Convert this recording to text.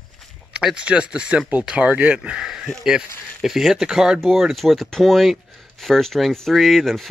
It's just a simple target. If you hit the cardboard, it's worth a point. First ring 3, then